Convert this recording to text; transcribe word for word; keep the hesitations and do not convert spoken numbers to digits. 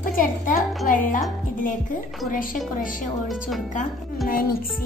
ഇപ്പോൾ ചേർത്ത വെള്ളം ഇതിലേക്ക് കുറേശ്ശെ കുറേശ്ശെ ഒഴിച്ചു കൊടുക്കാം. നന്നായി മിക്സ്.